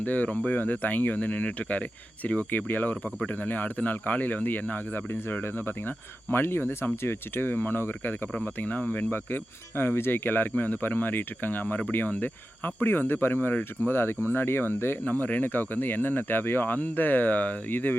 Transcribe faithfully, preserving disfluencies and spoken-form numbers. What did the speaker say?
வந்து ரொம்பவே வந்து தயங்கி வந்து நின்றுட்டுருக்காரு. சரி ஓகே, இப்படியெல்லாம் ஒரு பக்கம் போயிட்டு இருந்தாலும் அடுத்த நாள் காலையில் வந்து என்ன ஆகுது அப்படின்னு சொல்லிட்டு வந்து பார்த்திங்கன்னா மல்லி வந்து சமைச்சு வச்சுட்டு மனோகருக்கு, அதுக்கப்புறம் பார்த்திங்கன்னா வெண்பாக்கு, விஜய்க்கு எல்லாருக்குமே வந்து பரிமாறிட்டு இருக்காங்க. மறுபடியும் வந்து அப்படி வந்து பரிமாறிட்டு இருக்கும்போது அதுக்கு முன்னாடியே வந்து நம்ம ரேணுகாவுக்கு வந்து என்னென்ன தேவையோ அந்த இது.